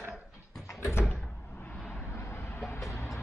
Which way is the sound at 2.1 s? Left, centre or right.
Left.